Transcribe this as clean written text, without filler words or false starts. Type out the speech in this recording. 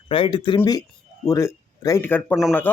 Right திரும்பி ஒரு right cut பண்ணோம்னாக்கா.